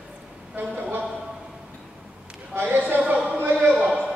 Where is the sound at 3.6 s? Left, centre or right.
Centre.